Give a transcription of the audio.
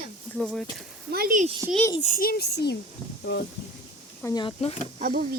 Зловити. Малі 7-7. Понятно. Або 8.